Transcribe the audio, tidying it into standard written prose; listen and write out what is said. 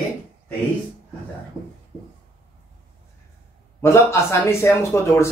23,000। मतलब आसानी से हम उसको जोड़।